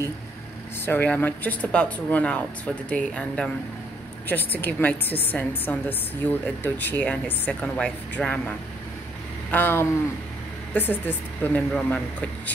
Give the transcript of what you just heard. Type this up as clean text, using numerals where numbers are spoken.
Sorry, I'm just about to run out for the day, and just to give my 2 cents on this Yul Edochie and his second wife drama. This is this booming Roman.